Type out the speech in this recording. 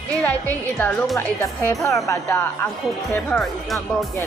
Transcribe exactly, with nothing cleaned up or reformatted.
This I think it uh, look like it's a pepper, but the uncooked pepper is not broken.